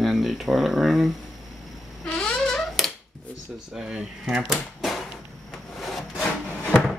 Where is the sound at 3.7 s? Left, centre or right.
Centre.